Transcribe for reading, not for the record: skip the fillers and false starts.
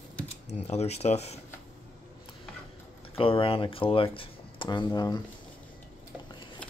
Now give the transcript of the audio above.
And other stuff to go around and collect. And